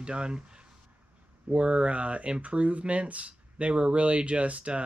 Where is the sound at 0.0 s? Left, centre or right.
Right.